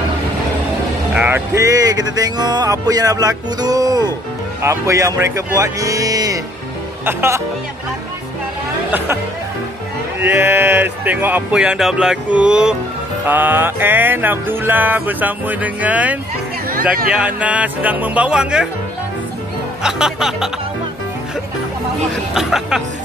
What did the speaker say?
Okey, kita tengok apa yang dah berlaku tu. Apa yang mereka buat ni. Ini yang berlaku sekarang. Yes, tengok apa yang dah berlaku. Ann Abdullah bersama dengan Zakia Anas sedang membawang ke?